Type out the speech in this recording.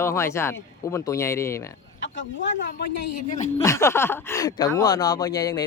ห้อยชาติ อู้ มันตัวใหญ่เด้แม่ เอากะงัวเนาะ บ่ใหญ่เฮ็ดจั่งใด กะงัวเนาะ บ่ใหญ่จั่งใด